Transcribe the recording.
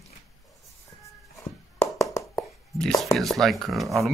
This feels like aluminum.